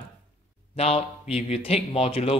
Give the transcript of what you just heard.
Now we will take modulo